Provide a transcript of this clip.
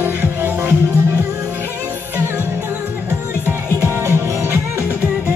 했었던 우리 사이가 하루가.